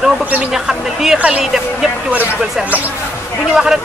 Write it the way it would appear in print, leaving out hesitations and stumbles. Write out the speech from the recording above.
Dama bëgg nit ñi xam ne lii xale yi def, ñëpp ci war a dugal seen loxo. Bu ñu wax rek.